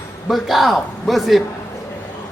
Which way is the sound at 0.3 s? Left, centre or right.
Centre.